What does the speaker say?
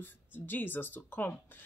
Jesus to come.